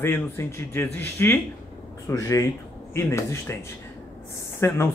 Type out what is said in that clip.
No sentido de existir, sujeito inexistente. Não.